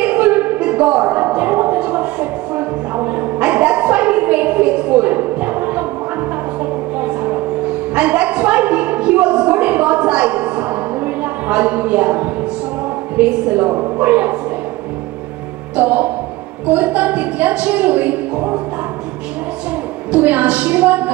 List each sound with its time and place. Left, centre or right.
0.0 s a sound: right
7.9 s a sound: right
13.2 s a woman's voice: centre
15.7 s music: right
16.6 s a woman's voice: right
20.1 s a woman's voice: right